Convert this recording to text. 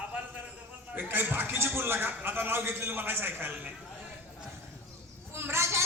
हे काही बाकीची बोलला का? आता नाव घेतलेलं मलाच ऐकायला नाही. उमराच्या.